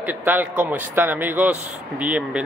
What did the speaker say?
¿Qué tal? ¿Cómo están, amigos? Bienvenidos.